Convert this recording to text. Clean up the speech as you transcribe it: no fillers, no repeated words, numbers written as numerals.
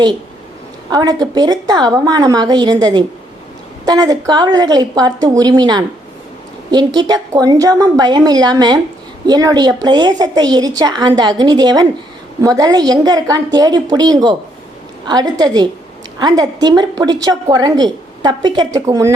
அவனுக்கு பெருத்த அவமானமாக இருந்தது. தனது காவலர்களை பார்த்து உருமினான். என்கிட்ட கொஞ்சமும் பயம் இல்லாமல் என்னுடைய பிரதேசத்தை எரிச்ச அந்த அக்னிதேவன் முதல்ல எங்கே இருக்கான்னு தேடி புடியுங்கோ. அடுத்தது அந்த திமிர் பிடிச்ச குரங்கு தப்பிக்கிறதுக்கு முன்னாடி.